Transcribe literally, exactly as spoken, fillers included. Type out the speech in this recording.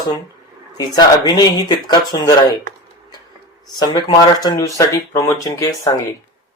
असून तिचा अभिनयही तितकाच सुंदर आहे. सम्यक महाराष्ट्र न्यूजसाठी प्रमोद चिनके, सांगली.